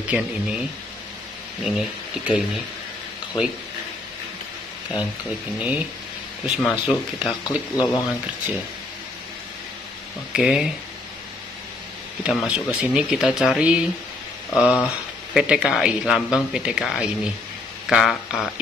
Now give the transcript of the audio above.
Bagian ini tiga ini, klik, kalian klik ini, terus masuk, kita klik lowongan kerja. Oke, kita masuk ke sini, kita cari PT KAI, lambang PT KAI ini, KAI.